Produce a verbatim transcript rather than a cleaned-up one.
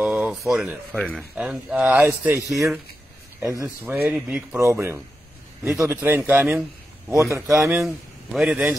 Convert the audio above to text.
Foreigner. Foreigner. And uh, I stay here, and this very big problem. Little bit rain coming, water coming, very dangerous.